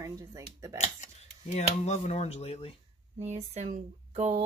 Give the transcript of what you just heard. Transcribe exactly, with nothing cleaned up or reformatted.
Orange is like the best. Yeah, I'm loving orange lately. I'm gonna use some gold.